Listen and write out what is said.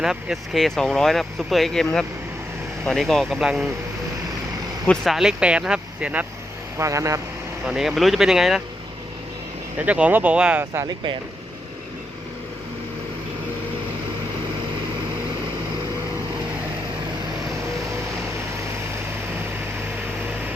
นะครับ SK 200นะครับ Super XM ครับ ตอนนี้ก็กำลัง ขุดสระเลข8นะครับ เสียนัดว่างั้นนะครับ ตอนนี้ก็ไม่รู้จะเป็นยังไงนะ แต่เจ้าของก็บอกว่าสระเลข8